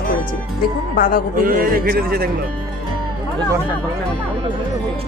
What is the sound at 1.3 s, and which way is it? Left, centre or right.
Speech, right.